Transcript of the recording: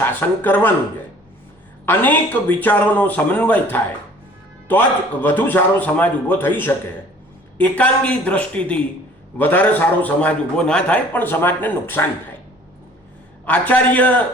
શાસન કરવાનું છે. અનેક વિચારોનો સમન્વય થાય તો જ વધુ સારો સમાજ ઊભો થઈ શકે. એકાંગી દ્રષ્ટિથી વધારે સારો સમાજ ઊભો ના થાય, પણ સમાજને નુકસાન થાય. આચાર્ય.